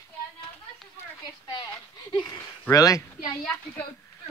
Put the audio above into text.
Yeah, now this is where it gets bad. Really? Yeah, you have to go.